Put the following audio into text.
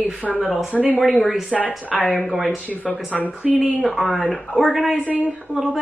A fun little Sunday morning reset. I am going to focus on cleaning, on organizing a little bit.